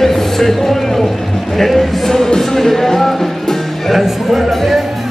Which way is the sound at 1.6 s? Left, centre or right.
Centre.